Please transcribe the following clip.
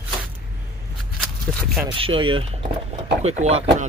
Just to kind of show you a quick walk around.